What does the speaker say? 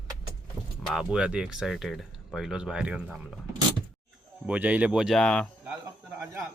बाबू आधी एक्सायटेड, पहिलोच बाहेर येऊन थांबलो. बोजा इले बोजा.